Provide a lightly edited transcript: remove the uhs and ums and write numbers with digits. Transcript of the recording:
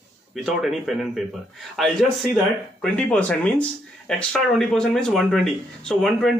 without any pen and paper. I'll just see that 20% means extra 20% means 120. So 120.